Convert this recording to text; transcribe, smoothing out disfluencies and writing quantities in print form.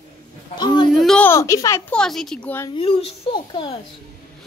No, if I pause it, you go and lose focus.